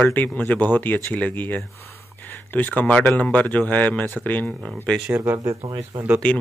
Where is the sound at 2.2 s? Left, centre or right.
Left.